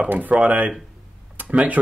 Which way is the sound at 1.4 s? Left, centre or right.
Right.